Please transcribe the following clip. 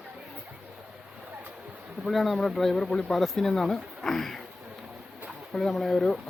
പുള്ളിയാണ് നമ്മുടെ ഡ്രൈവർ. പുള്ളി പാലസ്തീനിൽ നിന്നാണ്. പുള്ളി നമ്മളെ ഒരു